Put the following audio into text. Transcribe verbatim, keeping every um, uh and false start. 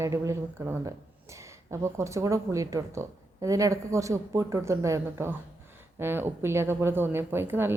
അടിപൊളിയായിട്ട് നിൽക്കണമെന്നുണ്ട്. അപ്പോൾ കുറച്ചും കൂടെ പുളി ഇട്ട് കൊടുത്തു. ഇതിനിടയ്ക്ക് കുറച്ച് ഉപ്പ് ഇട്ട് കൊടുത്തിട്ടുണ്ടായിരുന്നു കേട്ടോ. ഉപ്പില്ലാത്ത പോലെ തോന്നിയപ്പോൾ എനിക്ക് നല്ല.